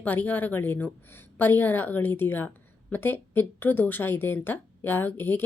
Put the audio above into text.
ಪರಿಹಾರಗಳೇನು, ಪರಿಹಾರಗಳಿದೆಯಾ, ಮತ್ತು ಪಿತೃದೋಷ ಇದೆ ಅಂತ ಹೇಗೆ.